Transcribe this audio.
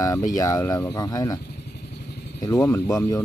Bây giờ là bà con thấy là cái lúa mình bơm vô.